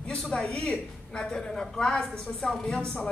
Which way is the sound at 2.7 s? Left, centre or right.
Centre.